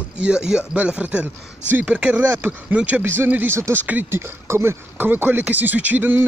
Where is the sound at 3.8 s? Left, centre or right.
Right.